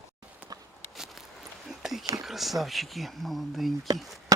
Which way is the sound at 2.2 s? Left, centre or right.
Centre.